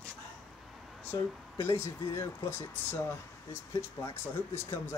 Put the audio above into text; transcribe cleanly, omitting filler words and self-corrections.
So belated video, plus it's pitch black, so I hope this comes